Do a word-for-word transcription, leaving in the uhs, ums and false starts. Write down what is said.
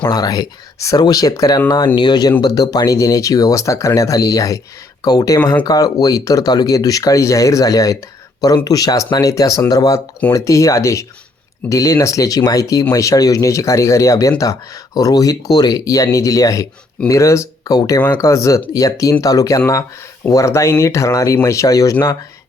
होणार आहे. सर्व शेतकऱ्यांना नियोजनबद्ध पाणी देण्याची व्यवस्था करण्यात आलेली आहे. कवठे महांकाळ व इतर तालुके दुष्काळी जाहीर झाले आहेत, परंतु शासनाने त्या संदर्भात कोणतेही आदेश दिले नसल्याची माहिती म्हैसाळ योजनेचे कार्यकारी अभियंता रोहित कोरे यांनी दिली आहे. मिरज, कवठे महांकाळ, जत या तीन तालुक्यांना वरदायिनी ठरणारी म्हैसाळ योजना.